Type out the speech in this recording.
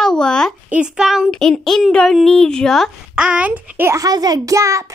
Tower is found in Indonesia and it has a gap.